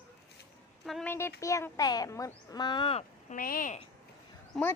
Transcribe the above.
มันไม่ได้เปรี้ยงแต่มืดมากแม่ มืด.